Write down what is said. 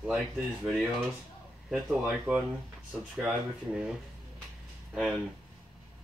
Like these videos, hit the like button, subscribe if you're new, and.